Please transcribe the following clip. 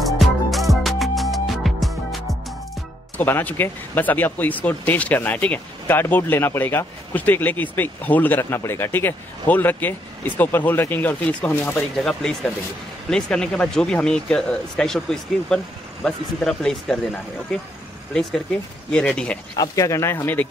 को बना चुके हैं, बस अभी आपको इसको टेस्ट करना है, ठीक है। कार्डबोर्ड लेना पड़ेगा कुछ तो एक लेके इस पर होल रखना पड़ेगा, ठीक है। होल रख के इसके ऊपर होल रखेंगे और फिर इसको हम यहाँ पर एक जगह प्लेस कर देंगे। प्लेस करने के बाद जो भी हमें एक स्काई शॉट को इसके ऊपर बस इसी तरह प्लेस कर देना है, ओके। प्लेस करके ये रेडी है। अब क्या करना है हमें।